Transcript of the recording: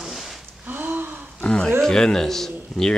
Oh my goodness. You're